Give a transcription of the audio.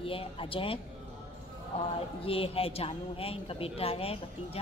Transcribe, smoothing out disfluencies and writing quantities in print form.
ये अजय और ये है जानू है, इनका बेटा है भतीजा।